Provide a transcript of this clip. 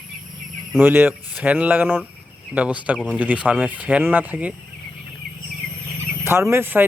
নইলে ফ্যান লাগানোর ব্যবস্থা করুন যদি ফার্মে ফ্যান না থাকে। ফার্মের সাইড।